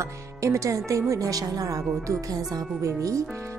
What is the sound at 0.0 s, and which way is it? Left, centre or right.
Speech, right.